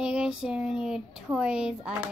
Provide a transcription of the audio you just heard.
Hey guys, showing you toys I